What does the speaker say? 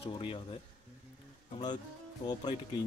Store ചെയ്യാതെ നമ്മളത് പ്രോപ്പറായിട്ട് ക്ലീൻ.